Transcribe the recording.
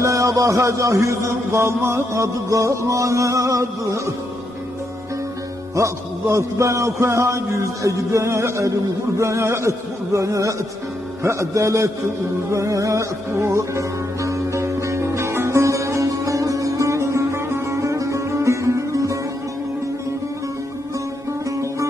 Yaylaya bakacak yüzüm kalmadı, kalmadı. Ah ben okuya yüze giderim gurbet, gurbet. Adalet gurbet, gurbet.